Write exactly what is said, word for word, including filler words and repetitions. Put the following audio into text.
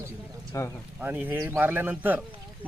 हां हां आणि हे मारल्यानंतर.